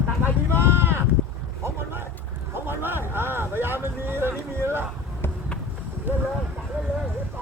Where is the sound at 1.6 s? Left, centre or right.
Right.